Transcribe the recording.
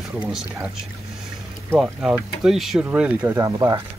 Difficult ones to catch. Right, now these should really go down the back.